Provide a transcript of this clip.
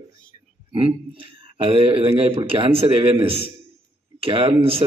అదేవిధంగా ఇప్పుడు cancer awareness, cancer.